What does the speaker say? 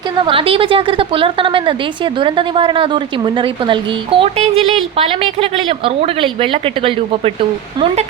അതീവ ജാഗ്രത പുലർത്തണമെന്ന് ദേശീയ ദുരന്ത നിവാരണ അതോറിറ്റി മുന്നറിയിപ്പ് നൽകി. കോട്ടയം ജില്ലയിൽ പല മേഖലകളിലും റോഡുകളിൽ വെള്ളക്കെട്ടുകൾ രൂപപ്പെട്ടു. മുണ്ടക്കയം.